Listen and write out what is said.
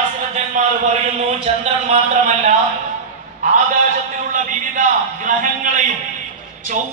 ശാസ്ത്രജ്ഞന്മാർ പറയുന്നു, ചന്ദ്രൻ മാത്രമല്ല, ആകാശത്തിലുള്ള വിവിധ ഗ്രഹങ്ങളെയും.